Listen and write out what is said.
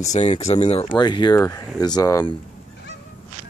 Insane, because I mean, right here is.